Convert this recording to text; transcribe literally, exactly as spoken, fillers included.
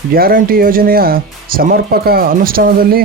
Guarantee ಯೋಜನೆಯ ಸಮರ್ಪಕ ಅನುಷ್ಠಾನದಲ್ಲಿ.